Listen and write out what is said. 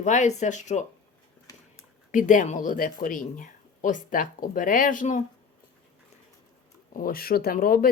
Сподіваюся, що піде молоде коріння. Ось так обережно. Ось що там робить.